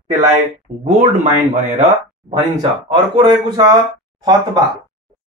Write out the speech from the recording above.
त्यसलाई gold mine भनेर भनिन्छ। अर्को रहेको छ फतवा।